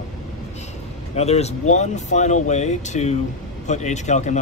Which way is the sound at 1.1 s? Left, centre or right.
Centre.